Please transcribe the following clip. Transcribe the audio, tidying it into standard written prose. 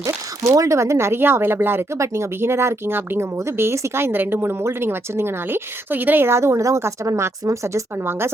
Mould வந்து நிறைய அவைலபிளாக இருக்குது. பட் நீங்கள் பிகினராக இருக்கீங்க அப்படிங்கும் போது பேசிக்காக இந்த 2-3 மோல்டு நீங்கள் வச்சிருந்தீங்கனாலே, ஸோ இதில் ஏதாவது ஒன்று தான் உங்கள் customer maximum suggest பண்ணுவாங்க.